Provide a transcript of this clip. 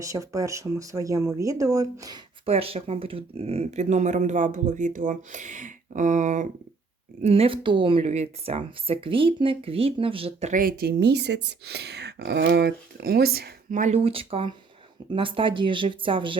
Ще в першому своєму відео, в перших, мабуть, під номером 2 було відео, не втомлюється. Все квітне, квітне вже третій місяць. Ось малючка на стадії живця вже.